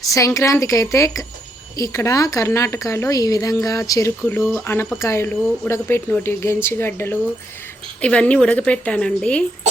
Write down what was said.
సంక్రాంతికి అయితే ఇక్కడ కర్ణాటకలో ఈ విధంగా చెరుకులు, అనపకాయలు, ఉడకపెట్టినోటి గెంజిగడ్డలు ఇవన్నీ ఉడకపెట్టానండి.